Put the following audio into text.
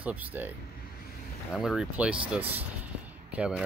Eclipse Day. And I'm going to replace this cabin.